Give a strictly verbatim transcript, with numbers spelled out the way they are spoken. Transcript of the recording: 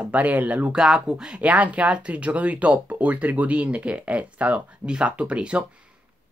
Barella, Lukaku e anche altri giocatori top, oltre Godin che è stato di fatto preso.